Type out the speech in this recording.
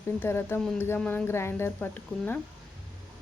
తర్వాత ముందుగా మనం గ్రైండర్ పట్టుకున్న.